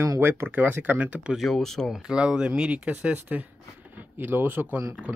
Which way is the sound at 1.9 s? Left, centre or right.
Centre.